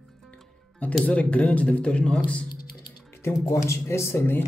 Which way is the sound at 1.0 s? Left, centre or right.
Left.